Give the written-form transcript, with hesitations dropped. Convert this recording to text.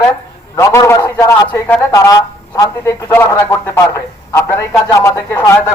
নগরবাসী যারা আছে এখানে তারা শান্তিতে একটু চলাফেরা করতে পারবে। আপনারা এই কাজে আমাদেরকে সহায়তা।